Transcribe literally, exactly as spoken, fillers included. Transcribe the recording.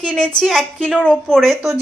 কিনেছি এক কিলোর ওপরে। তো।